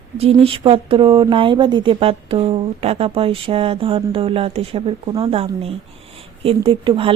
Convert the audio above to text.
জিনিসপত্র নাই বা দিতে পারতো, টাকা পয়সা ধন দৌলত এসবের কোনো দাম নেই, কিন্তু একটু ভালো।